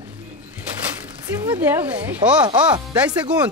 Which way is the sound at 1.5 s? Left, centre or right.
Centre.